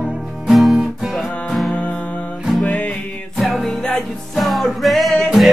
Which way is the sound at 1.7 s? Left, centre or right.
Left.